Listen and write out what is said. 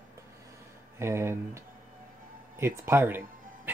And it's pirating.